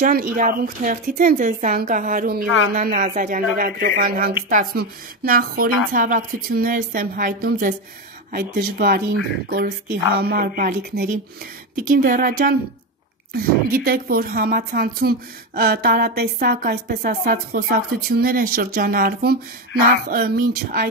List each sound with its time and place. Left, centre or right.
0.0 s a woman's voice: right